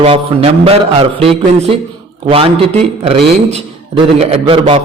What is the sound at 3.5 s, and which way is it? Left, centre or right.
A man's voice, right.